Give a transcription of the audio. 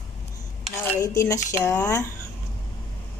Now, ready na siya.